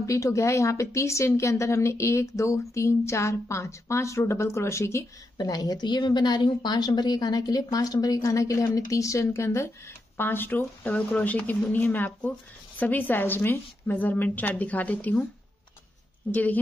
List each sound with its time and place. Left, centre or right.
0.0 s speech: left
5.4 s a woman's voice: left
10.1 s speech: left
10.8 s speech: centre